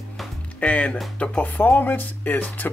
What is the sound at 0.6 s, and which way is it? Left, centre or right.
Speech, left.